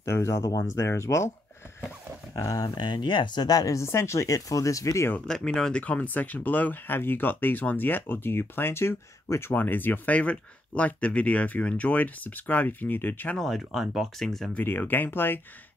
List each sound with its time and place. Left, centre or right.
0.0 s speech: left
2.3 s speech: left
2.7 s speech: left
3.7 s speech: left
5.3 s speech: centre; by 13.4 s left
13.4 s speech: centre
14.5 s speech: left